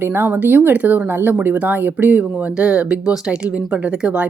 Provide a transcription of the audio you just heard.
அப்படின்னா வந்து இவங்க எடுத்தது ஒரு நல்ல முடிவு தான். எப்படியும் இவங்க வந்து Bigg Boss title win பண்றதுக்கு வாய்ப்பு.